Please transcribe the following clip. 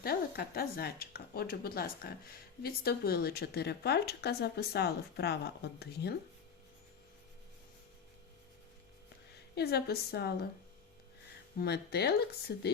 Метелика та зайчика. Отже, будь ласка, відступили 4 пальчика, записали вправа 1 і записали. Метелик сидить.